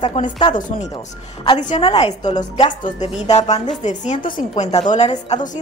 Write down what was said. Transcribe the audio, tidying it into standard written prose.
Con Estados Unidos. Adicional a esto, los gastos de vida van desde $150 a 200.